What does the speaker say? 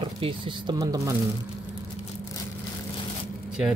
Pieces teman-teman.